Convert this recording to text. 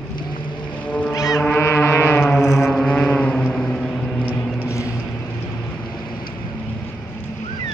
(no speech)